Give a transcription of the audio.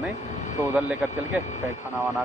नहीं, तो उधर लेकर चल के कहीं खाना वाना।